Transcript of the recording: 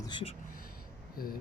Çalışır.